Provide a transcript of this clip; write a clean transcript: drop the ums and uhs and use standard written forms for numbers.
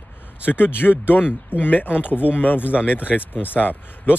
Ce que Dieu donne ou met entre vos mains, vous en êtes responsable.